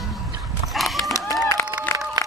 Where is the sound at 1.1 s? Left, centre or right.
Left.